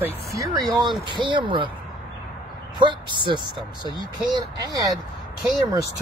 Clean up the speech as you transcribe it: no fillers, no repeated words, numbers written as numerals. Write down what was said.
A Furrion camera prep system, so you can add cameras